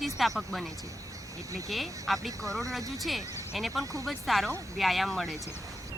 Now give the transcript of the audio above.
સ્થાપક બને છે, એટલે કે આપણી કરોડરજ્જુ છે એને પણ ખૂબ જ સારો વ્યાયામ મળે છે.